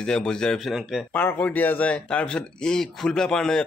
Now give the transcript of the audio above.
বজি যোৱাৰ পিছত এনেকে পাৰ কৰি দিয়া যায়। তাৰপিছত এই খুলবা পৰা নাই।